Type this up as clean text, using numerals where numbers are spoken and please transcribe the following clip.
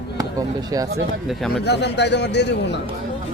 কম বেশি আছে, দেখি আমরা একটু। তাই তোমার দিয়ে দেবো না।